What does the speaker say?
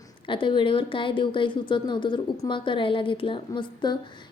आता वेळेवर काय देऊ काही सुचत नव्हतं, तर उपमा करायला घेतला मस्त.